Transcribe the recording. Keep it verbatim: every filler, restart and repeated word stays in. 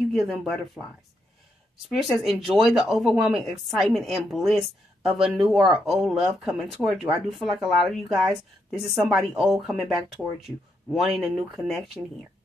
You give them butterflies. Spirit says, enjoy the overwhelming excitement and bliss of a new or old love coming towards you. I do feel like a lot of you guys, this is somebody old coming back towards you, wanting a new connection here.